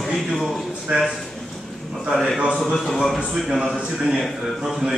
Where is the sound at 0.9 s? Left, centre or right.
Right.